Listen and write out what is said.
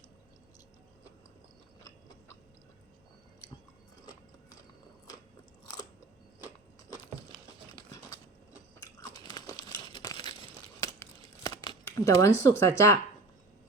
เดี๋ยววันศุกร์สาจะ